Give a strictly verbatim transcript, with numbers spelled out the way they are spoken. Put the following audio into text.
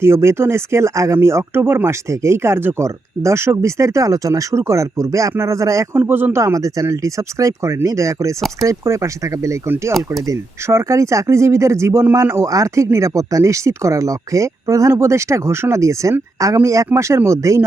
বেতন স্কেল আগামী অক্টোবর মাস থেকেই কার্যকর। দর্শক, বিস্তারিত আলোচনা শুরু করার পূর্বে আপনারা যারা এখন পর্যন্ত আমাদের চ্যানেলটি সাবস্ক্রাইব করেননি, দয়া করে সাবস্ক্রাইব করে পাশে থাকা বেল আইকনটি অল করে দিন। সরকারি চাকরিজীবীদের জীবনমান ও আর্থিক নিরাপত্তা নিশ্চিত করার লক্ষ্যে প্রধান উপদেষ্টা ঘোষণা দিয়েছেন, আগামী এক মাসের মধ্যেই।